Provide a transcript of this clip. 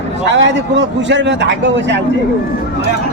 সবাই কুমার কুশের ধাক্কা বসে আছে।